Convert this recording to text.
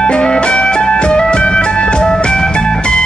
(no speech)